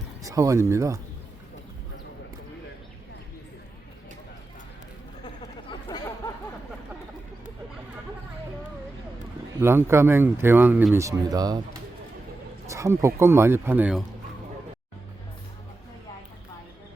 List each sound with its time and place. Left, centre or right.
0.2 s speech: centre
5.9 s a sound: centre
9.6 s speech: centre
12.6 s speech: centre